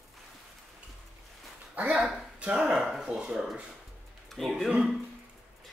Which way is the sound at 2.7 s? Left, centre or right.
Centre.